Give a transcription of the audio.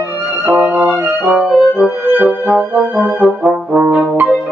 (no speech)